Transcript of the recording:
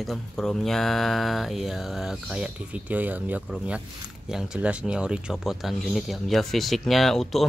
Itu kromnya ya kayak di video ya Om ya, kromnya yang jelas ini ori copotan unit ya Om ya. Fisiknya utuh.